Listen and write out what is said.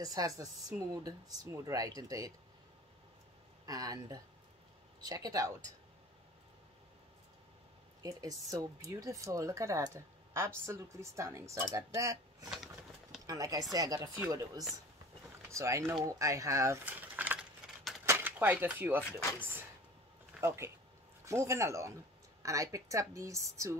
This has the smooth, smooth writing to it. And check it out. It is so beautiful. Look at that. Absolutely stunning. So I got that. And like I say, I got a few of those. So I know I have quite a few of those. Okay, moving along. And I picked up these two.